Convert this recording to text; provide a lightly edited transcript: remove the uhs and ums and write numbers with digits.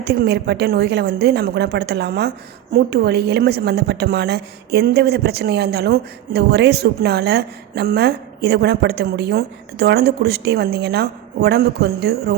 1000க்கும் மேற்பட்ட நோய்களை வந்து நம்ம குணப்படுத்தலாமா. மூட்டு வலி, எலும்பு சம்மந்தப்பட்டமான எந்த வித பிரச்சனையாக இருந்தாலும் இந்த ஒரே சூப்னால் நம்ம இதை குணப்படுத்த முடியும். தொடர்ந்து குடிச்சிட்டே வந்தீங்கன்னா உடம்புக்கு வந்து.